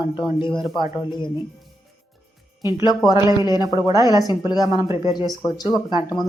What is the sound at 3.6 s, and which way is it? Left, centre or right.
Speech, centre.